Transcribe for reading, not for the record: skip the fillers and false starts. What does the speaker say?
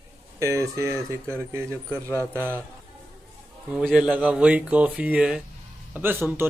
ऐसे ऐसे करके जो कर रहा था, मुझे लगा वही कॉफी है। अबे सुन तो।